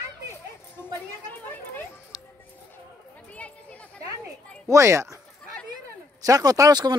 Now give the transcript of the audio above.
Uway a. Sako, talos ko man.